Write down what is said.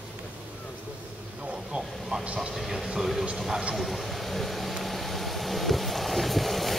Lagom maxhastighet för just de här fordonen.